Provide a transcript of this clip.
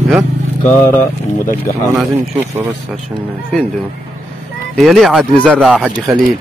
ها؟ كارة ومدقة حمراء. أنا عايزين نشوفها بس عشان فين دي؟ هي ليه عاد مزرعة يا حاج خليل؟